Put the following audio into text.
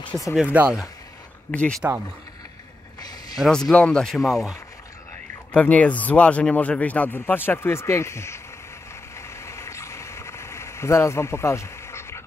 Patrzy sobie w dal. Gdzieś tam. Rozgląda się mała. Pewnie jest zła, że nie może wyjść na dwór. Patrzcie, jak tu jest pięknie. Zaraz wam pokażę.